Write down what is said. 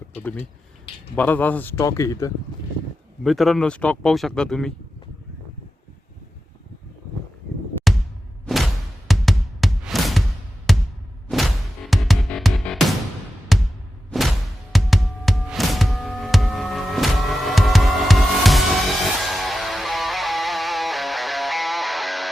शकता तुम्ही, बराच असा स्टॉक आहे इथं. मित्रांनो, स्टॉक पाहू शकता तुम्ही.